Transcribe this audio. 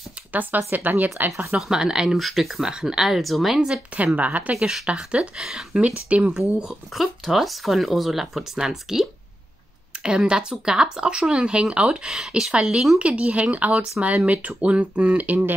Das, was wir dann jetzt einfach nochmal an einem Stück machen. Also, mein September hatte gestartet mit dem Buch Kryptos von Ursula Poznanski. Dazu gab es auch schon ein Hangout. Ich verlinke die Hangouts mal mit unten in der